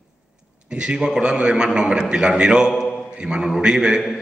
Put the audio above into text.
Y sigo acordando de más nombres: Pilar Miró, Imanol Uribe,